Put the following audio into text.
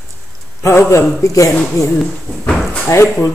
Program began in April.